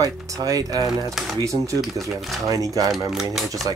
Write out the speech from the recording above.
Quite tight, and it has good reason to, because we have a tiny guy memory in here, just like